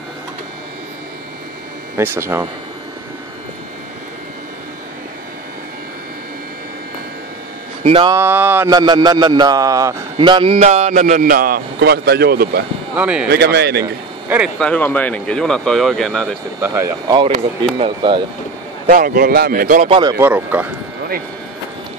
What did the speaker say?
Missä se on? Na na na na na na na na na na na. Kuvastetaan YouTubeen. No niin. Mikä meininki? Erittäin hyvä meininki. Juna toi oikein nätisti tähän ja aurinko kimmeltää. Ja Tää on kuule lämmin. Tuolla on paljon porukkaa. No niin.